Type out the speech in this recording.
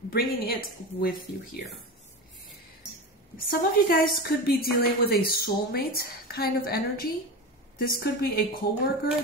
Bringing it with you here. Some of you guys could be dealing with a soulmate kind of energy. This could be a coworker.